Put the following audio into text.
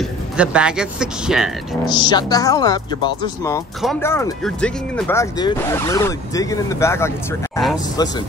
The bag is secured. Shut the hell up. Your balls are small. Calm down. You're digging in the bag, dude. You're literally digging in the bag like it's your ass. Listen,